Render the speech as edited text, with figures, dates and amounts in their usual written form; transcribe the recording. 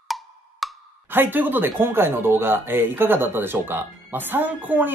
はい、ということで今回の動画、いかがだったでしょうか。参考に